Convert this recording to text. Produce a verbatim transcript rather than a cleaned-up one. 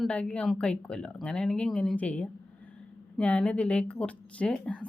ഉണ്ടാക്കി നമുക്ക് കഴിക്കുമല്ലോ. അങ്ങനെയാണെങ്കിൽ ഇങ്ങനെയും ചെയ്യാം. ഞാനിതിലേക്ക് കുറച്ച്.